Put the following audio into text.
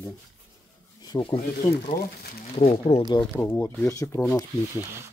Все укомплектовано. Pro? Pro, да, Pro. Вот, версия Pro на спинке.